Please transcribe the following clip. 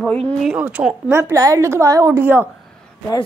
भाई नहीं अच्छा मैं प्लेयर लिख रहा है उठ गया।